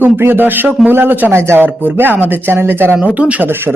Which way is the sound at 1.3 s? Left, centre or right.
Right.